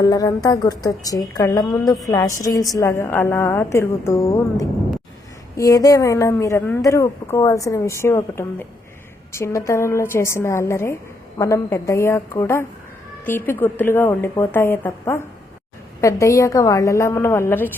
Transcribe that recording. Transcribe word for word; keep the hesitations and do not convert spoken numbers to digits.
అల్లరంతా గుర్తొచ్చి కళ్ళ ముందు ఫ్లాష్ రీల్స్ లాగా అలా తిరుగుతూ ఉంది. ఏదేమైనా మీరందరూ ఒప్పుకోవాల్సిన విషయం ఒకటి ఉంది. చిన్నతనంలో చేసిన అల్లరే మనం పెద్దయ్యాక కూడా తీపి గుర్తులుగా ఉండిపోతాయే తప్ప, పెద్దయ్యాక వాళ్ళలా మనం అల్లరి.